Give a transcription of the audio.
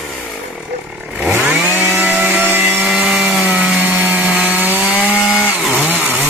(no speech)